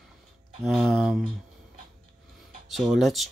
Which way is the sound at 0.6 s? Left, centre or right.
Centre.